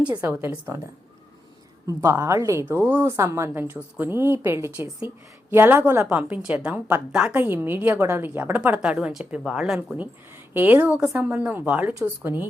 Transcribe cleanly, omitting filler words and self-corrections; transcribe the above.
చేసావో తెలుస్తోందా? వాళ్ళేదో సంబంధం చూసుకుని పెళ్లి చేసి ఎలాగోలా పంపించేద్దాం, పద్దాక ఈ మీడియా గొడవలు ఎవడ పడతాడు అని చెప్పి వాళ్ళు అనుకుని ఏదో ఒక సంబంధం వాళ్ళు చూసుకుని.